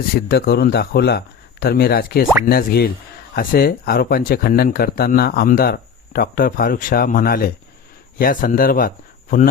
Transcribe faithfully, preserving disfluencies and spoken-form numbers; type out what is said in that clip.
सिद्ध करून दाखवला तर मी राजकीय संन्यास घेईल, असे आरोपांचे खंडन करताना आमदार डॉक्टर फारुख शाह म्हणाले. या संदर्भात पुन्हा.